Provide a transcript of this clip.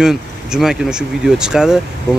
Juma kuni shu video chiqadi.